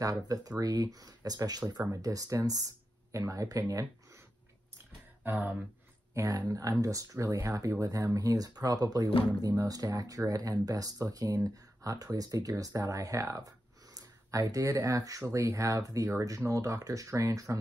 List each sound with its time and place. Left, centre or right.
0.0 s speech: right
5.2 s a sound: right
6.1 s speech: right